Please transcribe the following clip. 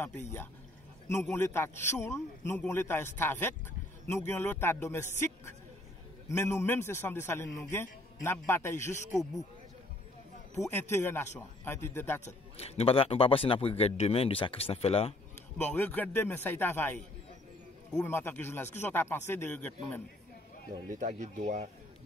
Peyi a. Nou gon leta tchoul, nou gon leta estavèk, nou gen leta domestik, men nou menm se san Desalin nou gen, n ap batay jiskobou pou enterè nasyon an. That's it. Nou pa panse n ap regrèt demen de sakrifis n ap fè la? Bon, regrèt demen, sa i ta va ye? Ou menm antanke jounalis, kisa w ta panse de regrèt nou menm? Non, Leta gen dwa.